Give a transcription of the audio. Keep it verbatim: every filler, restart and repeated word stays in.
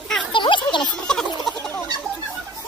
내 몸을 챙기겠네.